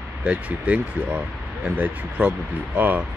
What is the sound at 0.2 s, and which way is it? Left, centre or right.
Speech, centre.